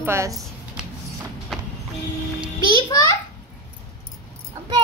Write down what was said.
Octopus. P for?